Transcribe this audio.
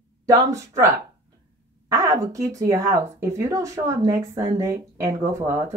Dumbstruck. I have a key to your house. If you don't show up next Sunday and go for altar